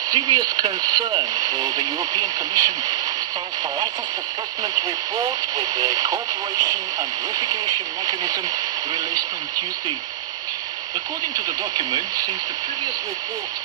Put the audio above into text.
Serious concern for the European Commission, says the latest assessment report with the cooperation and verification mechanism released on Tuesday. According to the document, since the previous report